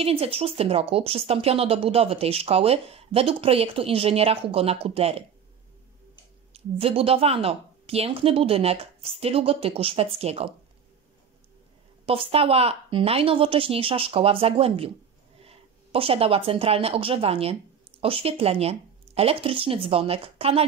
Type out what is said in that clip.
1906 roku przystąpiono do budowy tej szkoły według projektu inżyniera Hugona Kudery. Wybudowano piękny budynek w stylu gotyku szwedzkiego. Powstała najnowocześniejsza szkoła w Zagłębiu. Posiadała centralne ogrzewanie, oświetlenie, elektryczny dzwonek, kanalizację.